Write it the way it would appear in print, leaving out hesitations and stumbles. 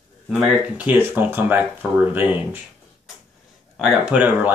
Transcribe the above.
The American Kid's gonna come back for revenge. I got put over like.